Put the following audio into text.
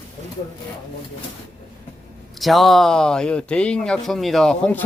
자, 이 대익약초입니다.